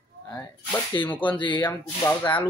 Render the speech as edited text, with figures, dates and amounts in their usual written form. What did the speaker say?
Đấy, bất kỳ một con gì em cũng báo giá luôn.